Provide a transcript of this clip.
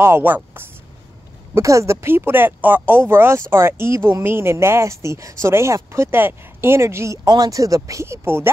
Works. Because the people that are over us are evil, mean, and nasty. So they have put that energy onto the people.